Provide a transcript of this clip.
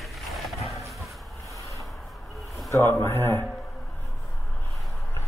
God, my hair.